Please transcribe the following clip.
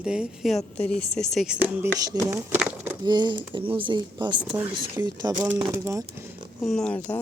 Fiyatları ise 85 lira ve mozaik pasta bisküvi tabanları var. Bunlar da.